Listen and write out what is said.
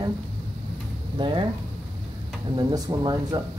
There. And then this one lines up.